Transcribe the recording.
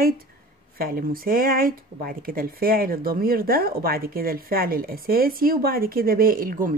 فعل مساعد، وبعد كده الفاعل الضمير ده، وبعد كده الفعل الأساسي، وبعد كده باقي الجملة.